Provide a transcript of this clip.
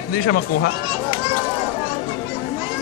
Hindi siya makuha.